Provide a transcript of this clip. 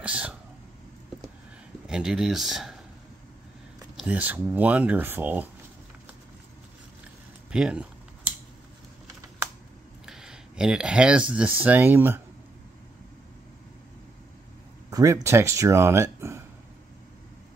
And it is this wonderful pen. And it has the same grip texture on it.